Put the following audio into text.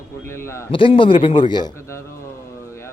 ಕೊಡಲಿಲ್ಲ. ಮತ್ತೆ ಹೆಂಗೆ ಬಂದ್ರಿ ಬೆಂಗಳೂರಿಗೆ? ಪಕ್ಕದವರು.